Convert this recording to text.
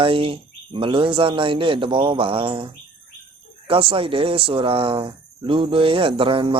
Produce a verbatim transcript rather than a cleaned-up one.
မလွန်ဆန်နိုင်တဲ့သဘောပါ။ကပ်ဆိုက်တယ်ဆိုတာလူတွေရဲ့သဏ္ဌာန်။